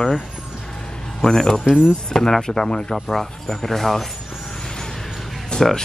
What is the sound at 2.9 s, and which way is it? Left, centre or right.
Speech, centre.